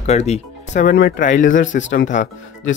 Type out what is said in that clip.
कर दी। 7 में try laser system था, जिस।